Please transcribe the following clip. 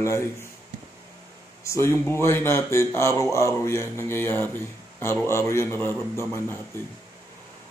Life. So yung buhay natin, araw-araw yan nangyayari. Araw-araw yan nararamdaman natin.